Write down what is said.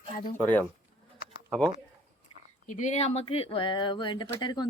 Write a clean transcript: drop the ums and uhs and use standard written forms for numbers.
ചൊറിയാന്ന്. അപ്പോൾ ഇത് പിന്നെ നമുക്ക് വേണ്ടപ്പെട്ടവർക്ക്.